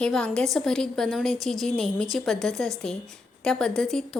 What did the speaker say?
हे वांग्याचं भरीत बनवण्याची जी नेहमीची पद्धत असते त्या पद्धतीत.